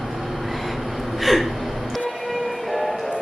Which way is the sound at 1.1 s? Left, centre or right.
Centre.